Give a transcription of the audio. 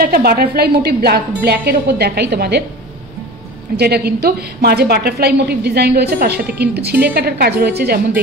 একটা butterfly motive ব্ল্যাকের ওপর দেখাই তোমাদের, যেটা কিন্তু মাঝে butterfly motive design রয়েছে, তার সাথে কিন্তু ছিলে কাটার কাজ রয়েছে, যেমন।